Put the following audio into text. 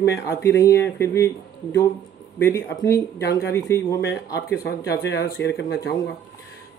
में आती रही हैं, फिर भी जो मेरी अपनी जानकारी थी वो मैं आपके साथ ज़्यादा से ज़्यादा शेयर करना चाहूँगा।